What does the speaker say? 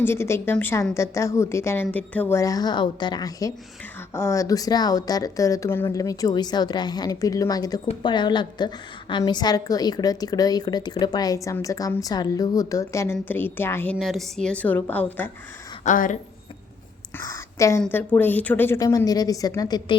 म्हणजे तिथे एकदम शांतता होती. त्यानंतर इथं वराह अवतार आहे, दुसरा अवतार. तर तुम्हाला म्हटलं मी 24 अवतार आहे आणि पिल्लू मागे तर खूप पळावं लागतं. आम्ही सारखं इकडं तिकडं इकडं तिकडं पळायचं आमचं काम चालू होतं. त्यानंतर इथे आहे नरसिंह स्वरूप अवतार. त्यानंतर पुढे हे छोटे छोटे मंदिरं दिसत ना, ते.